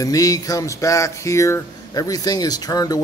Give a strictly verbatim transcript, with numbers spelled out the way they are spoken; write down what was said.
The knee comes back here. Everything is turned away.